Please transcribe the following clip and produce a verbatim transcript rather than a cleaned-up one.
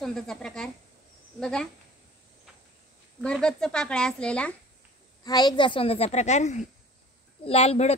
जास्वंदाचा प्रकार बघा, भरगच्च पाकळ्या असलेला हा एक जास्वंदाचा प्रकार, लाल भडक.